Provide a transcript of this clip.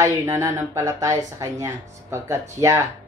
Tayo'y nananampalataya sa Kanya sapagkat Siya